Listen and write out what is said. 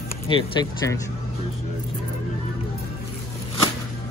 Here, take the change. Appreciate you.